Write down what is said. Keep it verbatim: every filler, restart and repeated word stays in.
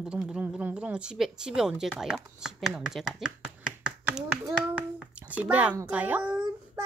무릉무릉무릉무릉. 집에 집에 언제 가요? 집에는 언제 가지? 무릉. 집에 안 가요?